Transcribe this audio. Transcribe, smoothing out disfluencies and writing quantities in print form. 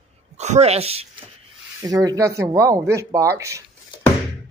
Chris, if there is nothing wrong with this box.